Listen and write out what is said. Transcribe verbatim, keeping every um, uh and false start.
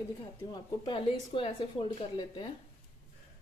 दिखाती हूँ आपको। पहले इसको ऐसे फोल्ड कर लेते हैं।